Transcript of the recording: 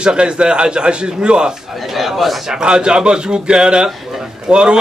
Shaqaystaa Xaaji Xashiish miyuu ahaa? Xaaji Cabaas wuu gaadhaa.